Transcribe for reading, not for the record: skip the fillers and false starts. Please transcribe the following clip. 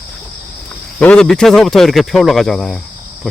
여기도 밑에서부터 이렇게 펴 올라가잖아요.